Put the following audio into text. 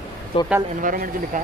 Total environment जो लिखा है।